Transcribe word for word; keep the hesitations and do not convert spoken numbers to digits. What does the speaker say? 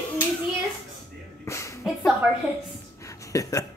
Easiest. It's the hardest. Yeah.